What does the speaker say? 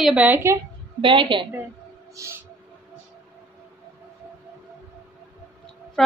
या बैक है? बैक है।